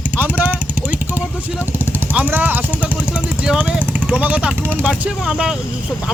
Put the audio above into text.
আমরা ঐক্যবদ্ধ ছিলাম, আমরা আশঙ্কা করেছিলাম যে যেভাবে ক্রমাগত আক্রমণ বাড়ছে এবং আমরা।